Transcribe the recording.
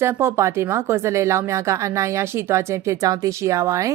ကြံ့ဖွတ်ပါတီမှကိုယ်စားလှယ်လောင်းများကအနိုင်ရရှိသွားခြင်းဖြစ်ကြောင်းသိရှိရပါတယ်။